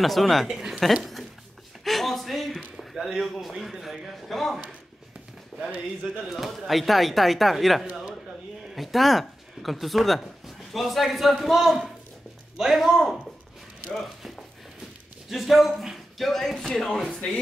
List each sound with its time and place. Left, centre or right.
0.0 s speech: centre
1.9 s a sound: centre
2.8 s speech: centre
17.1 s speech: centre